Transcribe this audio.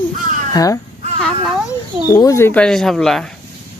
হ্যাঁ, ও যে পাশে শাপলা।